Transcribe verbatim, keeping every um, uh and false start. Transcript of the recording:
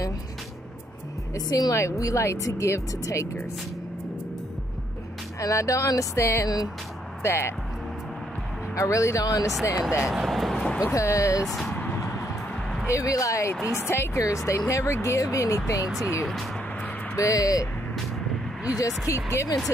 It seemed like we like to give to takers. And I don't understand that. I really don't understand that. Because it be like these takers, they never give anything to you. But you just keep giving to